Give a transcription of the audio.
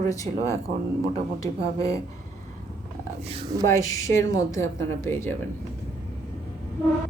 ছিল, এখন মোটামুটিভাবে 22-এর মধ্যে আপনারা পেয়ে যাবেন।